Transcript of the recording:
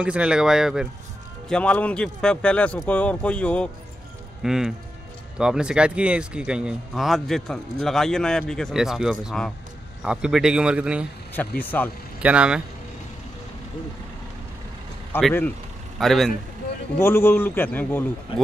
किसने लगवाया फिर? क्या मालूम उनकी पहले से कोई और कोई हो। तो आपने शिकायत की है इसकी कहीं कहीं? हाँ, लगाइए ना application SP office में। हाँ। आपके बेटे की उम्र कितनी है? 26 साल। क्या नाम है? अरविंद। अरविंद। गोलू, गोलू कहते हैं, गोलू।